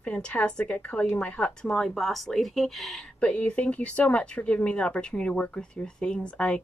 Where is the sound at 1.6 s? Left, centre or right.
Centre.